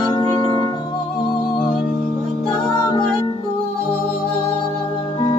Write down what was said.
Panginoon, patawad po.